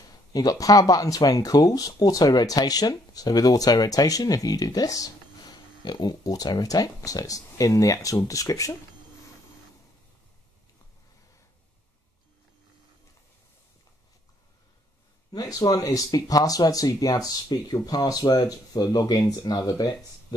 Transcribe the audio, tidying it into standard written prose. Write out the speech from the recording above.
You've got power button to end calls, auto rotation. So with auto rotation, if you do this, it will auto rotate. So it's in the actual description. Next one is speak password, so you'll be able to speak your password for logins and other bits.